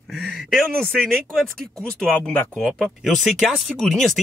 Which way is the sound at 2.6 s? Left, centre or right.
Centre.